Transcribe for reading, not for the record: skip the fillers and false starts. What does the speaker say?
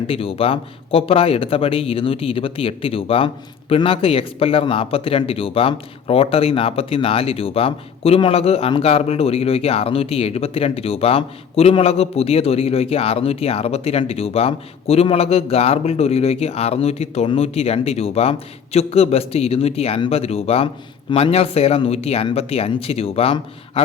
രൂപ. കൊപ്ര എടുത്തപടി 228 രൂപ. പിണ്ണാക്ക് എക്സ്പെല്ലർ 42 രൂപ. റോട്ടറി 44 രൂപ. കുരുമുളക് അൺഗാർബിൾഡ് 1 കിലോയ്ക്ക് 672 രൂപ. കുരുമുളക് പുതിയത് 1 കിലോയ്ക്ക് 662 രൂപ. കുരുമുളക് ഗാർബിൾഡ് 1 കിലോയ്ക്ക് 692 രൂപ. ചുക്ക് ബെസ്റ്റ് 250 രൂപ. മഞ്ഞൾ സേലം 155 രൂപ.